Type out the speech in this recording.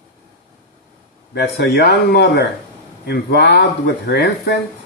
That's a young mother involved with her infant.